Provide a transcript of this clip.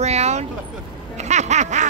Around.